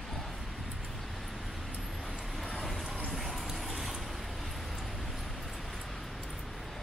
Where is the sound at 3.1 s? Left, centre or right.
Centre.